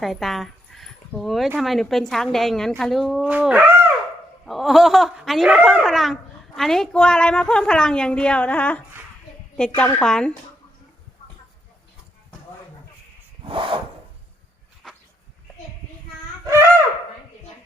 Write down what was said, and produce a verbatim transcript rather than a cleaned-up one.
สายตา โอ้ยทำไมหนูเป็นช้างแดงอย่างนั้นคะลูก โอ้โหอันนี้มาเพิ่มพลัง อันนี้กลัวอะไรมาเพิ่มพลังอย่างเดียวนะคะ เด็กจอมขวัญ เจ็บไหมคะ